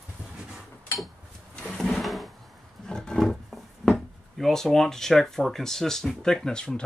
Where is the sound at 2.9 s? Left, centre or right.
Centre.